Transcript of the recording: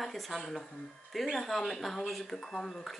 Jetzt haben wir noch einen Bilderrahmen mit nach Hause bekommen, so einen